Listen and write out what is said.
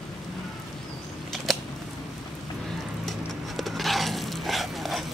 (no speech)